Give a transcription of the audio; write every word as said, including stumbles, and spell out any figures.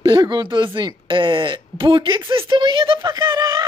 Perguntou assim, é... Por que que vocês estão rindo pra caralho?